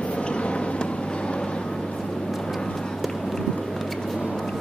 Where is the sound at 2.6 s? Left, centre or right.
Centre.